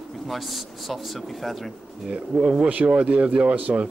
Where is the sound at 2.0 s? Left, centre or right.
Centre.